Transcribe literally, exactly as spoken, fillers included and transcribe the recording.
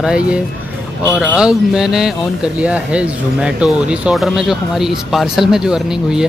रहा है ये। और अब मैंने ऑन कर लिया है ज़ोमैटो। और इस ऑर्डर में जो हमारी इस पार्सल में जो अर्निंग हुई है।